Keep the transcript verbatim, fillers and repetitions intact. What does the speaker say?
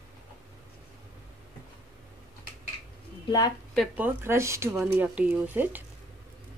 Black pepper, crushed one, you have to use it.